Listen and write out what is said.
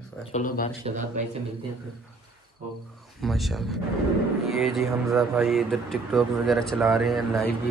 चलो बाहर शहजाद भाई से मिलते हैं फिर। माशाल्लाह। ये जी हमज़ा भाई इधर टिकटॉक वगैरह चला रहे हैं, लाइव भी।